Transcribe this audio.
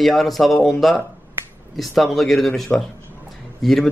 Yarın sabah 10'da İstanbul'a geri dönüş var. 20.